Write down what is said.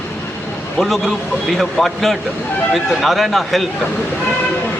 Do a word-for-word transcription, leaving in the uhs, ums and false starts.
Volvo Group, we have partnered with Narayana Health.